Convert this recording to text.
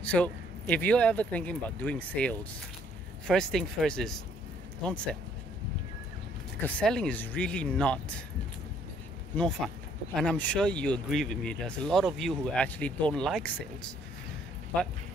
So if you're ever thinking about doing sales, first thing first is don't sell. Because selling is really not no fun. And I'm sure you agree with me. There's a lot of you who actually don't like sales. But